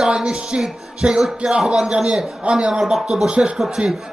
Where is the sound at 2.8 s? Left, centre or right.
Centre.